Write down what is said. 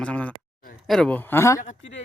E ৰ'ব, হা।